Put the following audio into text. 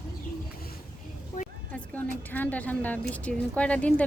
আজকে অনেক ঠান্ডা ঠান্ডা বৃষ্টির দিন, কয়টা দিন।